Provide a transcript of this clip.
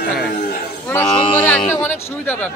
ওনারা সোমবারে আসলে অনেক সুবিধা পাবে।